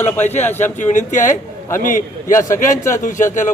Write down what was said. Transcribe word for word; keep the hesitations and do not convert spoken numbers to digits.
पाहिजे अशी आमची विनंती आहे. आम्ही या सगळ्यांचा दोषी असलेल्या.